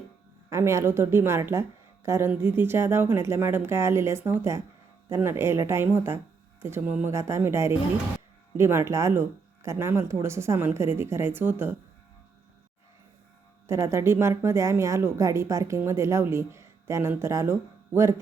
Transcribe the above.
आम्ही आलो होतो डी मार्टला, कारण दिदीच्या दवाखान्यातल्या मॅडम काय आलेल्याच नव्हत्या, त्यांना यायला टाईम होता. त्याच्यामुळं मग आता आम्ही डायरेक्टली डी मार्टला आलो, कारण आम्हाला थोडंसं सामान खरेदी करायचं होतं. तर आता डी मार्टमध्ये आम्ही आलो, गाडी पार्किंगमध्ये लावली, त्यानंतर आलो वरती.